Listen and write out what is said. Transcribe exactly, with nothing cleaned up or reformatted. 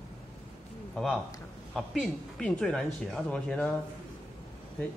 好不好？好，并并最难写，啊，怎么写呢？哎。